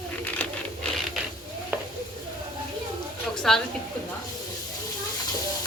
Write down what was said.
ఒకసారి తిప్పుకుందాం.